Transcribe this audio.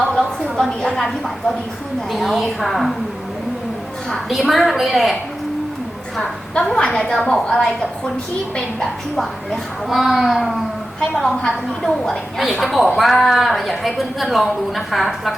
แล้วคือตอนนี้อาการพี่หวานก็ดีขึ้นแล้ว ดีค่ะ อืมค่ะ ดีมากเลยแหละ อืมค่ะ แล้วพี่หวานอยากจะบอกอะไรกับคนที่เป็นแบบพี่หวานไหมคะว่า ให้มาลองทานตรงนี้ดูอะไรอย่างเงี้ย ก็อยากจะบอกว่าอยากให้เพื่อนๆลองดูนะคะรา